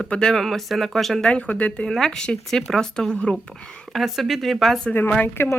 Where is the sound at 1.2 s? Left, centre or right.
Left.